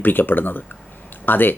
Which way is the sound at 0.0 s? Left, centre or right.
Left.